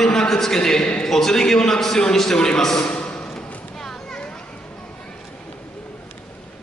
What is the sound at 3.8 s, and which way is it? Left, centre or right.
Children playing, centre.